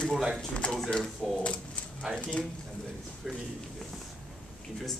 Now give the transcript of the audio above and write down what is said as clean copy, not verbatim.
People like to go there for hiking, and it's pretty interesting.